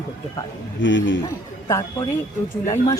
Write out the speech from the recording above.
করতে পারবো। হুম হুম। হ্যাঁ, তারপরে জুলাই মাস।